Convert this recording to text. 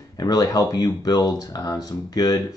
and really help you build some good